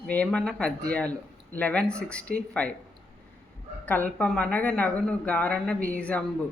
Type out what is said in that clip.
వేమన పద్యాలు 1165. కల్పమనగ నగును గారణ బీజంబు.